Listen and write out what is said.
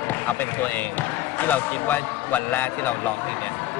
เอาเป็นตัวเองที่เราคิดว่าวันแรกที่เราร้องเพลงเนี้ย